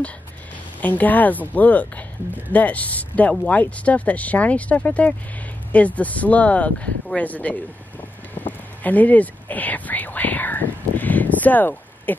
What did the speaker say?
And guys, look, that white stuff, that shiny stuff right there is the slug residue. And it is everywhere. So if